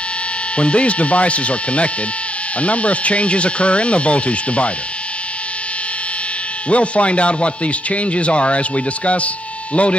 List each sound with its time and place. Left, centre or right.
0.6 s speech: left
6.7 s speech: left